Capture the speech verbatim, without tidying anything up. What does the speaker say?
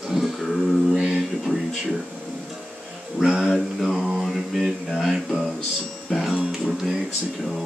A hooker and a preacher riding on a midnight bus bound for Mexico.